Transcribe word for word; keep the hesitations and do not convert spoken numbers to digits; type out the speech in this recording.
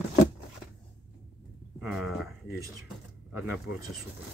А, есть одна порция супа.